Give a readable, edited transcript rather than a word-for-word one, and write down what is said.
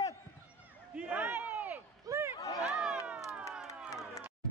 Tira! Vai!